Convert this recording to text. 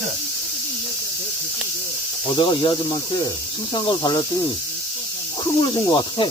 내가 이 아줌마한테 싱싱한 걸 달랬더니 큰 걸로 준 것 같아.